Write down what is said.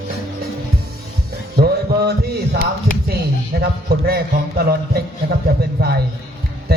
โดยเบอร์ที่ 34 นะครับ คนแรกของตลอนเทคนะครับจะเป็นฝ่าย